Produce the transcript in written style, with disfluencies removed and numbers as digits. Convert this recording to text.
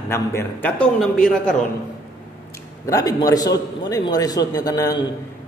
Number. Katong nambira karon, grabe mga result mo na yung mga result nga kanang.